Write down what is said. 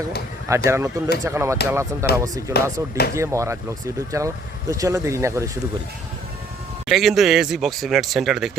আর যারা নতুন রয়েছে এখন আমার চ্যানেল আসেন, তারা অবশ্যই চলে আসো DJ Maharaj blogs YouTube channel. তো চলো, দেরি না করে শুরু করি। এটা কিন্তু AAC box cabinet centre দেখতে।